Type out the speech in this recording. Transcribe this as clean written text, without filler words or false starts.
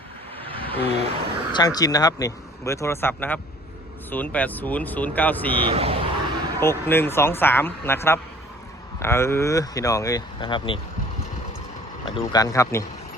อู่ช่างชินนะครับนี่เบอร์โทรศัพท์นะครับ 0800946123 นะครับ เออพี่น้องเอ้ยนะครับนี่ มาดูกันครับนี่